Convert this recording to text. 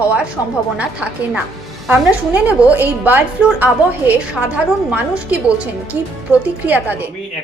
হওয়ার সম্ভাবনা থাকে না। আমরা শুনে নেব এই বার্ড ফ্লুর আবহে সাধারণ মানুষ কি বলছেন, কি প্রতিক্রিয়া তাদের। আমি।